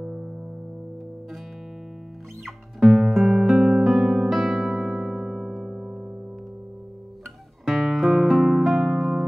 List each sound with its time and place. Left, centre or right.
0.0 s music: centre
2.4 s music: centre
4.8 s music: centre
7.6 s music: centre